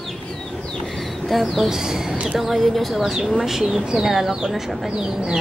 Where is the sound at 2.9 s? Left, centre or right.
Centre.